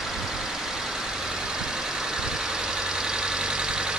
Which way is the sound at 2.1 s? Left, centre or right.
Centre.